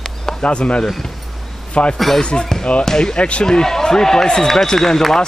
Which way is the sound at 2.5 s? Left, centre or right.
Centre.